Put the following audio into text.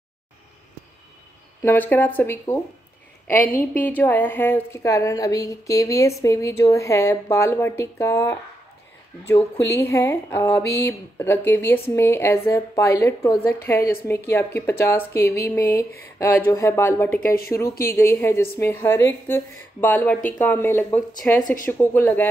नमस्कार आप सभी को। NEP जो आया है उसके कारण अभी KVS में भी जो है बाल वाटिका जो खुली है, अभी KVS में as a pilot project है, जिसमें कि आपकी 50 KV में जो है बाल वाटिका शुरू की गई है, जिसमें हर एक बाल वाटिका में लगभग 6 शिक्षकों को लगाया।